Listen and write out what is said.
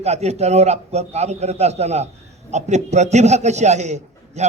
अधिष्ठानावर काम करत असताना आपली प्रतिभा कशी आहे ह्या.